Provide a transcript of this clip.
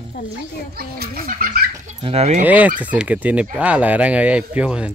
Está limpio, quedó limpio. Mira bien. Este es el que tiene. Ah, la gran, ahí hay piojos en